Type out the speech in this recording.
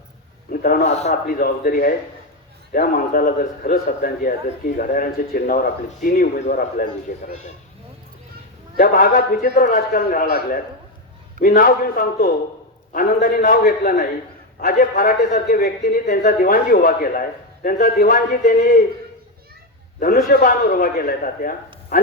मित्रांनो, आता आपली जबाबदारी आहे त्या माणसाला जर खरं श्रद्धांजली आहे तर की घड्याळांच्या चिन्हावर आपले तिन्ही उमेदवार आपल्याला विजय करायचा आहे. त्या भागात विचित्र राजकारण घ्यायला लागल्यात. मी नाव घेऊन सांगतो, आनंदाने नाव घेतलं नाही. अजय फराटेसारख्या व्यक्तीने त्यांचा दिवाणजी उभा केलाय. त्यांचा दिवाणजी त्यांनी धनुष्यबाणवर उभा केलाय तात्या. आणि